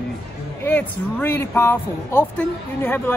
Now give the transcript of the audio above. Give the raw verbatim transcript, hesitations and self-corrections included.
It's really powerful. Often when you have like